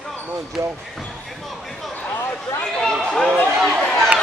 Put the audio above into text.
Come on, Joe.